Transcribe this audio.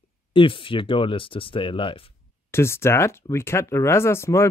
If your goal is to stay alive. To start, we cut a rather small